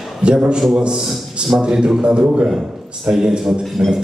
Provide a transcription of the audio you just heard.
Я прошу вас смотреть друг на друга, стоять вот именно в